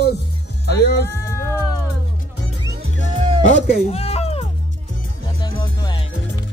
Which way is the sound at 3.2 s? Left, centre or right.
Right.